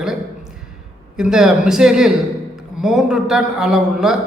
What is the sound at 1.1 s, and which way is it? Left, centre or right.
A man's voice, centre.